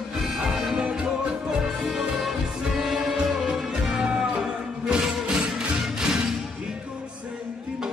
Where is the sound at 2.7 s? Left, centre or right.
Centre.